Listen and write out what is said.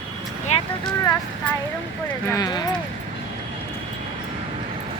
এত দূর রাস্তা এরকম করে যাবে।